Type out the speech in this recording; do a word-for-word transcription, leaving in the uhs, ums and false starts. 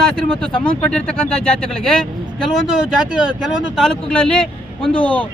ಮತ್ತು ಸಂಬಂಧಪಟ್ಟಿರ್ತಕ್ಕಂಥ ಜಾತಿಗಳಿಗೆ ಕೆಲವೊಂದು ಜಾತಿ, ಕೆಲವೊಂದು ತಾಲೂಕುಗಳಲ್ಲಿ ಒಂದು.